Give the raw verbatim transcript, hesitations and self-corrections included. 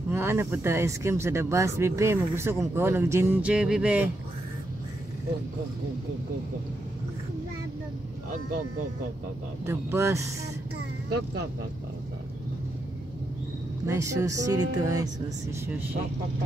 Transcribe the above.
Nga ano po ta ice cream sa dabas, bebe. Magusto ko makaon og ginger, bebe. The bus. May sushi dito ay sushi, sushi.